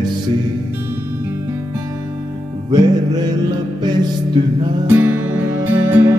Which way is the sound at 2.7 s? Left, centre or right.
Centre.